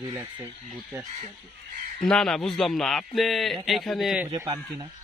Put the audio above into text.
রিল্যাক্সে ঘুরতে আসছি আর কি। না না, বুঝলাম না, আপনি এখানে খুঁজে পান কিনা?